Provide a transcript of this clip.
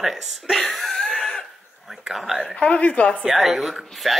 Oh my God. How do these glasses work? You look fabulous.